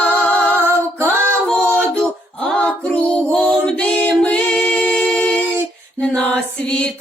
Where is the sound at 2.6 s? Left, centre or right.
Centre.